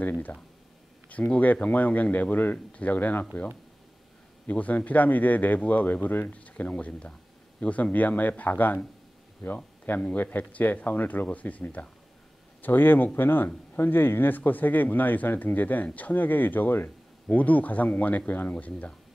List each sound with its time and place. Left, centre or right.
1.0 s speech: left
4.5 s speech: left
9.8 s speech: left
12.6 s speech: left
17.3 s speech: left